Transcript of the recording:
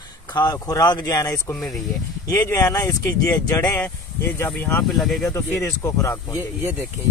खुराक जो है ना इसको मिल रही है। ये जो है ना इसकी ये जड़ें हैं, ये जब यहाँ पे लगेगा तो फिर इसको खुराक पहुंचेगी। ये देखें।